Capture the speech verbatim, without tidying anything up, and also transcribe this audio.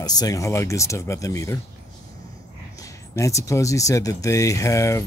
Not saying a whole lot of good stuff about them either. Nancy Pelosi said that they have